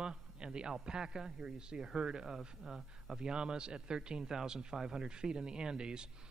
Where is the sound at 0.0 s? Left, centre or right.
Centre.